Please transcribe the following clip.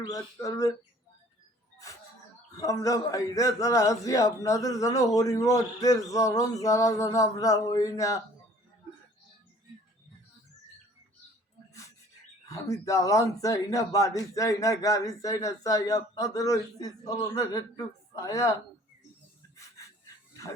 আশীর্বাদ করবেন। আমরা বাইরে যারা আছি, আপনাদের যেন হরিভক্তের চরণ ছাড়া যেন আমরা হই না। আমি দালান চাই না, বাড়ি চাই না, গাড়ি চাই না, চাই আপনাদের ওই চরণের একটু ছায়া।